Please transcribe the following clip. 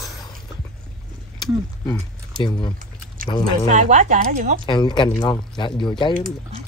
Ừ, chiều mặn mặn sai quá trời hết Dương Út. Ăn cái canh ngon, dạ, vừa cháy lắm.